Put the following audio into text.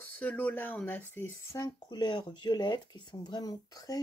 Ce lot-là, on a ces 5 couleurs violettes qui sont vraiment très